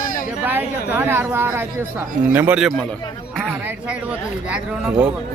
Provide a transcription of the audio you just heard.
66 అయితే ఇస్తా. నెంబర్ చెప్పు మళ్ళా. రైట్ సైడ్ పోతుంది ఇది. అది రెండు.